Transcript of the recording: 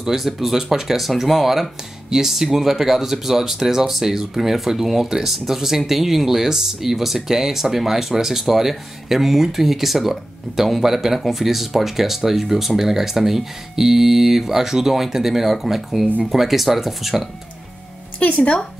Os dois podcasts são de uma hora e esse segundo vai pegar dos episódios 3 ao 6. O primeiro foi do 1 ao 3. Então, se você entende inglês e você quer saber mais sobre essa história, é muito enriquecedor. Então, vale a pena conferir esses podcasts da HBO, são bem legais também e ajudam a entender melhor como é que a história está funcionando. Isso, então?